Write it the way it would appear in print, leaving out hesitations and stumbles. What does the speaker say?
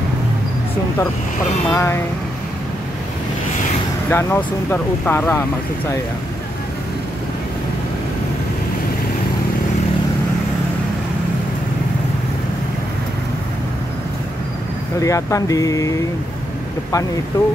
Sunter Permai, Danau Sunter Utara maksud saya. Kelihatan di depan itu.